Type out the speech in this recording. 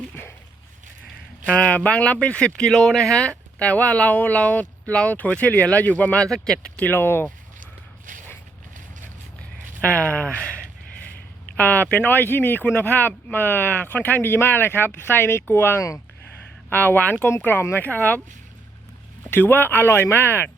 บางลำเป็น 10 กิโลนะฮะ แต่ว่าเราถัวเฉลี่ยเราอยู่ประมาณสัก 7 กิโล เป็นอ้อยที่มีคุณภาพมาค่อนข้างดีมากเลยครับ ไส้ไม่กวง หวานกลมกล่อมนะครับ ถือว่าอร่อยมาก